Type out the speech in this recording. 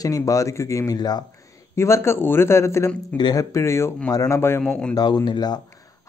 ശനി ബാധിക്കുകയുമില്ല. ഇവർക്ക് ഒരു തരത്തിലും ഗ്രഹപ്പിഴയോ മരണഭയമോ ഉണ്ടാകുന്നില്ല.